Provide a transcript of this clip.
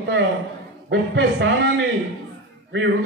గొప్ప స్థానాన్ని మీ.